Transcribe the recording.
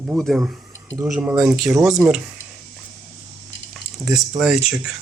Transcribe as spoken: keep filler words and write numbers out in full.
Буде дуже маленький розмір. Дисплейчик.